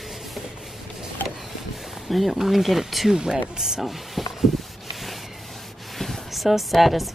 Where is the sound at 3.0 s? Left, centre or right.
Centre.